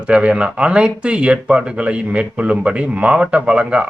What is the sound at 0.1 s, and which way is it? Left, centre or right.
Speech, centre.